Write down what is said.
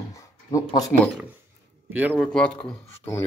Ну, посмотрим. Первую кладку, что у него.